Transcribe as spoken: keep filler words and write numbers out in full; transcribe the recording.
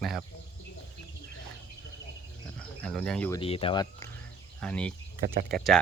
นะครับ อันนู้นยังอยู่ดีแต่ว่า อันนี้กระจัดกระจาย